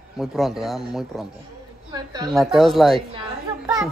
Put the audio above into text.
Muy pronto, ¿verdad? Muy pronto. Mateo's like.